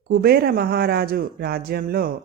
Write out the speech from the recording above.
కుబేర మహారాజు రాజ్యంలో.